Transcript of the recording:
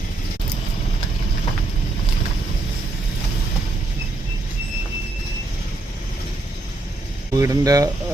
വീടിന്റെ